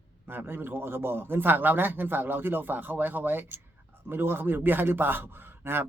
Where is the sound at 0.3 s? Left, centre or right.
Right.